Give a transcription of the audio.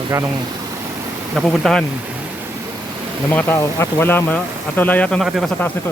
Ganong napupuntahan ng mga tao at wala yata nakatira sa taas nito.